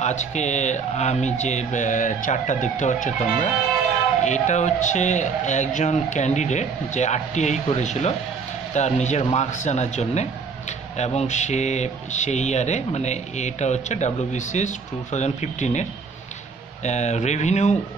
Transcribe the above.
আজকে আমি যে চার্টটা দেখতে পাচ্ছ তোমরা, এটা হচ্ছে একজন ক্যান্ডিডেট যে আরটিআই করেছিল তার নিজের মার্কস জানার জন্যে, এবং সে সেই ইয়ারে, মানে এটা হচ্ছে WBCS 2015-এর রেভিনিউ।